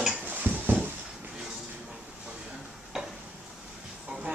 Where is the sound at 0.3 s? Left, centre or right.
Right.